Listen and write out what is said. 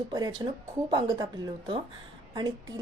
दुपारी अचानक खूप अंग तापलेलं होतं आणि ती.